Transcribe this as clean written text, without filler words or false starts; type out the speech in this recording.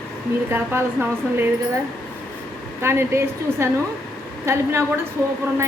మీరు కలపాల్సిన అవసరం లేదు కదా. కానీ టేస్ట్ చూశాను, కలిపినా కూడా సూపర్ ఉన్నాయి.